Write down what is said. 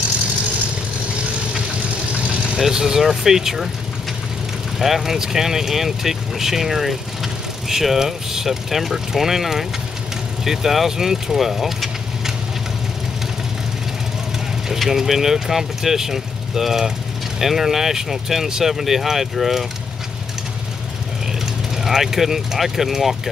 This is our feature, Athens County Antique Machinery Show, September 29th, 2012. There's going to be no competition. The International 1070 Hydro, I couldn't walk